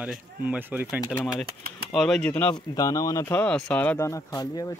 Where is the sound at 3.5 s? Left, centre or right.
Centre.